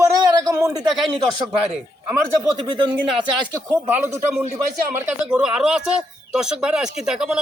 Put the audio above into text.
এরকম মুন্ডি দেখাইনি দর্শক ভাইরে। আমার যে প্রতিবেদন কিনা আছে আজকে খুব ভালো দুটো মুন্ডি পাইছি, আমার কাছে গরু আরো আছে দর্শক ভাইরে, আজকে দেখাবো না।